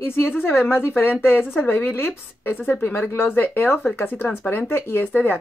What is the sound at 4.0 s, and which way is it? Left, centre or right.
Speech, left.